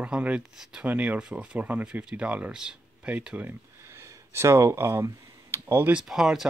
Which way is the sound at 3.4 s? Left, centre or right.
Right.